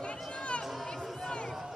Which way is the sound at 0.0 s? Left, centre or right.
Left.